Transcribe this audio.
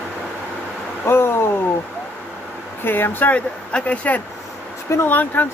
Oh, okay, I'm sorry. Like I said, it's been a long time.